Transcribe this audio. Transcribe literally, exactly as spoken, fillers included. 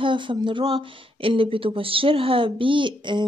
فمن الرؤى اللي بتبشرها ب.